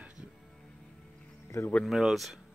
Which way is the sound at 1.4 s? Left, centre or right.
Left.